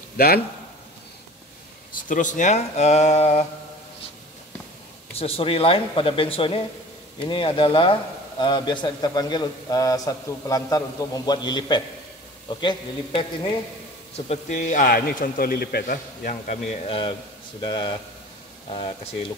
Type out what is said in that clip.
Dan seterusnya, aksesori lain pada bandsaw ini, ini adalah biasa kita panggil satu pelantar untuk membuat lily pad. Okey, lily pad ini seperti ini contoh lily pad yang kami sudah kasih.